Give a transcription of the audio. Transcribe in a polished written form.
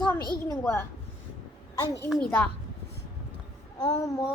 하면 이기는 거야. 아닙니다. 뭐.